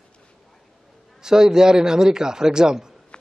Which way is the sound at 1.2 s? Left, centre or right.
Right.